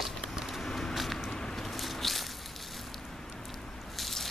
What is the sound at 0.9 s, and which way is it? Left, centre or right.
Vehicle, centre.